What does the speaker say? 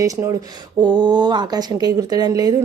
చేసినోడు ఓ ఆకాశానికి ఎగురుతాడని లేదు.